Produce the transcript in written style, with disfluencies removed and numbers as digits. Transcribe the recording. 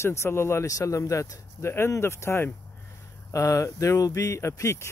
Sallallahu Alaihi Wasallam that the end of time, there will be a peak.